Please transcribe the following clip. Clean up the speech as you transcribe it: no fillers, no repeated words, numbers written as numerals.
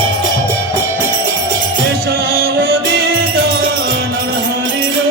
Keshab Dwija Narhari.